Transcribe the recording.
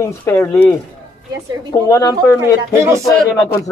Things fairly. Yes, sir. Kung walang permit, hindi Pero sir, pwede mag.